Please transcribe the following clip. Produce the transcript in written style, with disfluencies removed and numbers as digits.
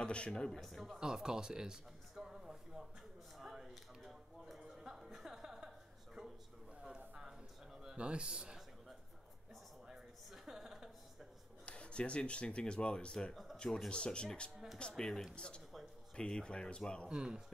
Another Shinobi, I think. Oh, of course it is. Nice. See, that's the interesting thing as well, is that Jordan is such an experienced PE player as well.